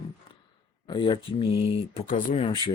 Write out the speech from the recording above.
jakimi pokazują się.